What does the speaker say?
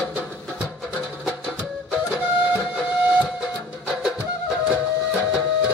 (no speech)